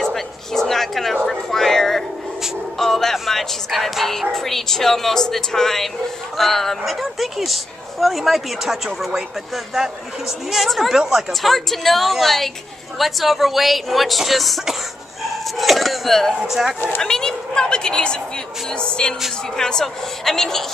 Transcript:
But he's not going to require all that much. He's going to be pretty chill most of the time. I don't think he's, well, he might be a touch overweight, but he's sort of built like a It's hard to know, like, what's overweight and what's just part of the... Exactly. I mean, he probably could use a few, stand to lose a few pounds. So, I mean,